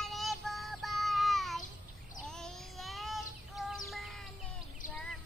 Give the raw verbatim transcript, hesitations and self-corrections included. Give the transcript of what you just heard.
বাবাই এই এই।